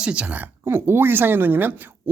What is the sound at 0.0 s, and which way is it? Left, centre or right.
Speech, right.